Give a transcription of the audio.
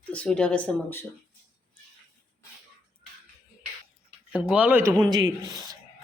তো সুইটা গেছে মাংস। গল হইতো পুঞ্জি।